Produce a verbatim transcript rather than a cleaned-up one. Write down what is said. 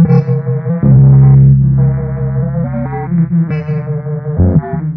(no speech)